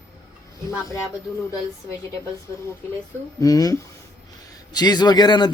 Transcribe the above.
એમાં આપણે આ બધું નૂડલ્સ, વેજીટેબલ્સ બધું મૂકી લેશું. ચીઝ વગેરે નથી.